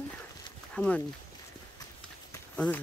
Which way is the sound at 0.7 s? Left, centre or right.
Centre.